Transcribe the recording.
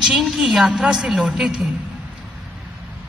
चीन की यात्रा से लौटे थे।